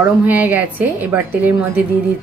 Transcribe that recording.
গরম হয়ে গেছে, এবার তেলের মধ্যে দিয়ে দিচ্ছি।